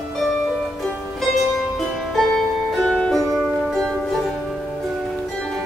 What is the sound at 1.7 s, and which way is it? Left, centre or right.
Music, centre.